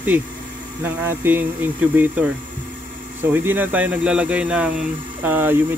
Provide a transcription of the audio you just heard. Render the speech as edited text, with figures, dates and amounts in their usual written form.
Ng ating incubator. So hindi na tayo naglalagay ng